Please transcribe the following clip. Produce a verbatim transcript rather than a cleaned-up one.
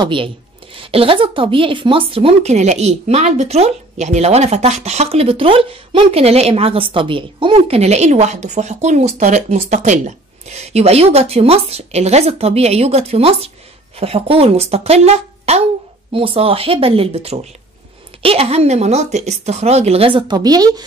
الطبيعي. الغاز الطبيعي في مصر ممكن الاقيه مع البترول، يعني لو أنا فتحت حقل بترول ممكن الاقي معاه غاز طبيعي، وممكن الاقيه لوحده في حقول مستقلة. يبقى يوجد في مصر الغاز الطبيعي، يوجد في مصر في حقول مستقلة أو مصاحبا للبترول. إيه اهم مناطق استخراج الغاز الطبيعي؟